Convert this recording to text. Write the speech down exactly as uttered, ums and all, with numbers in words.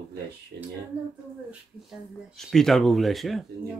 W lesie, nie? No to był szpital w lesie. Szpital był w lesie? Nie.